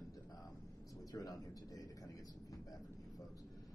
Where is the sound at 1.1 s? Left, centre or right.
Left.